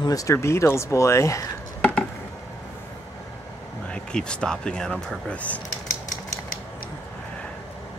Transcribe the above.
Mr. Beatles boy. I keep stopping it on purpose.